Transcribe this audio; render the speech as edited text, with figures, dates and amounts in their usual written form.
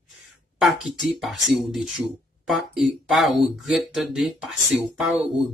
Pa kite pase w detwi w. Pa regrèt de pase w. Pa.